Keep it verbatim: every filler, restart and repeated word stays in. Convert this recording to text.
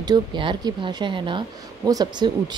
जो प्यार की भाषा है ना, वो सबसे ऊंची।